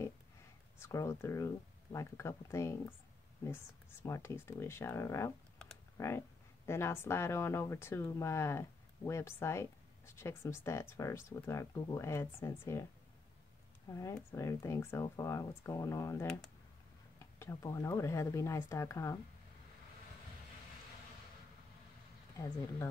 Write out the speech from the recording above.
Scroll through, like a couple things. Miss Smartista will shout her out, right? Then I'll slide on over to my website. Let's check some stats first with our Google AdSense here. All right, so everything so far, what's going on there? Jump on over to heatherbnice.com as it loads.